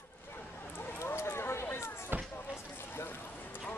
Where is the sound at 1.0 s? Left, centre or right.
Left.